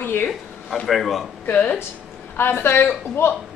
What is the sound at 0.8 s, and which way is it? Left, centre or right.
Speech, centre.